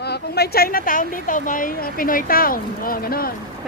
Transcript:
Kung may Chinatown dito, may Pinoy Town. Oh, ganon.